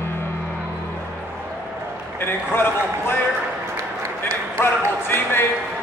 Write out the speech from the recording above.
An incredible player, an incredible teammate.